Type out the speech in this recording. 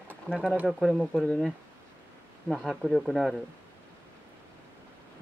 なかなかこれもこれでね、まあ、迫力のある。